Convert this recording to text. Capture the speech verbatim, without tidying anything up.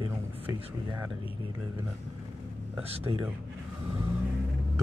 They don't face reality. They live in a, a state of